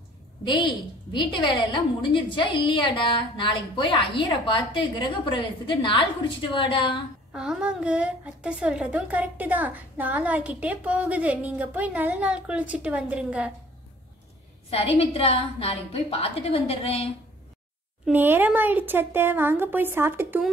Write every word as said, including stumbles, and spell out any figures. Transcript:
டேய், வீட்டு வேலையெல்லாம் முடிஞ்சிருச்சா இல்லையாடா? நாளைக்கு போய் ஐயரை பார்த்து கிரக பிரவேசத்துக்கு நாள் குறிச்சிட்டு வாடா. ஆமாங்க, அத்தை சொல்றதும் கரெக்டு தான். நாளாக்கிட்டே போகுது. நீங்க போய் நல்ல நாள் குளிச்சுட்டு வந்துருங்க. சரி மித்ரா, நாளைக்கு போய் பார்த்துட்டு வந்துடுறேன். நேரம் ஆயிடுச்சு அத்தை, வாங்க போய் சாப்பிட்டு தூங்க.